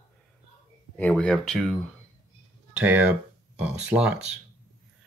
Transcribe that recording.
And we have two tab slots.